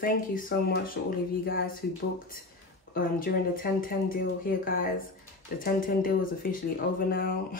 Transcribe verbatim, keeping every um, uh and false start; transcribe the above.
Thank you so much to all of you guys who booked um, during the ten ten deal here, guys. The ten ten deal is officially over now.